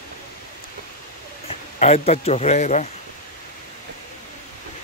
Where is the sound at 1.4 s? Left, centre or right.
Centre.